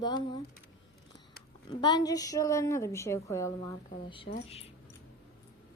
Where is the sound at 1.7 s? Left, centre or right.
Centre.